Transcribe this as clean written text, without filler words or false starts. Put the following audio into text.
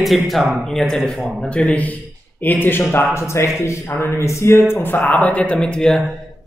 Getippt haben in Ihr Telefon. Natürlich ethisch und datenschutzrechtlich anonymisiert und verarbeitet, damit wir